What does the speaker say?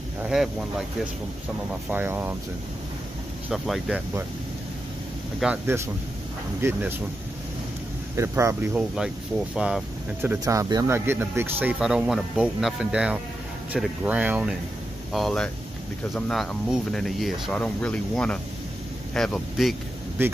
I have one like this from some of my firearms and stuff like that, but I got this one. I'm getting this one. It'll probably hold like 4 or 5 until the time being. I'm not getting a big safe. I don't want to bolt nothing down to the ground and all that because I'm moving in a year, so I don't really want to have a big, big